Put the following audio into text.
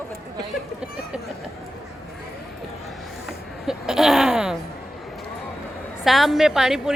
સામે પાણીપુરી.